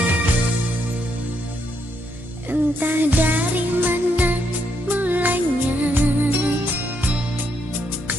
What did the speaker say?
Entah dari mana mulanya.